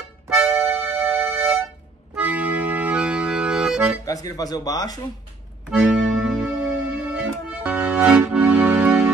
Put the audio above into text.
Caso queira fazer o baixo.